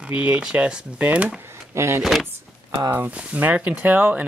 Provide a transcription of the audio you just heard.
VHS bin, and it's American Tail and